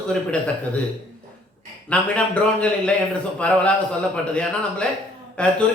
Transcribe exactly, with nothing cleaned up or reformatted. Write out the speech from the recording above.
குறிப்பிடத்தக்கது. நம்மிடம் ட்ரோன்கள் இல்லை என்று பரவலாக சொல்லப்பட்டது. ஏன்னா நம்மளை.